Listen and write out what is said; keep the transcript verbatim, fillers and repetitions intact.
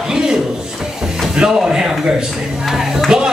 Years. Lord have mercy. God.